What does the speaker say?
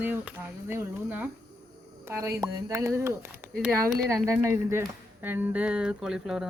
ആകുന്നേ ഉള്ളൂ എന്നാണ് പറയുന്നത്. എന്തായാലും ഇത് രാവിലെ രണ്ടെണ്ണം ഇതിന്റെ രണ്ട് കോളിഫ്ലവർ.